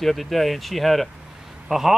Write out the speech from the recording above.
The other day, and she had a